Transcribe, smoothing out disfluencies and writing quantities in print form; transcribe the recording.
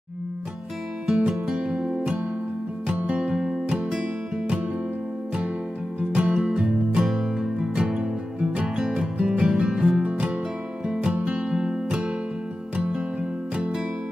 (no speech)